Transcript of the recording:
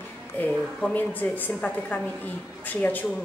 pomiędzy sympatykami i przyjaciółmi.